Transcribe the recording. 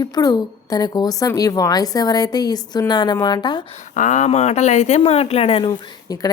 ఇప్పుడు తన కోసం ఈ వాయిస్ ఎవరైతే ఇస్తున్నా అన్నమాట, ఆ మాటలు అయితే మాట్లాడాను. ఇక్కడ.